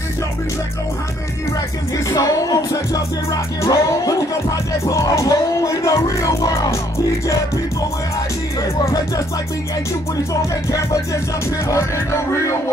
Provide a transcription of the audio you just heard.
It don't reflect on how many records get sold. Sex, drugs, and rock and roll. But you gon' project put a hole in the real world. DJ people with ideas. They just like me and you with his own camera disappear in the real world.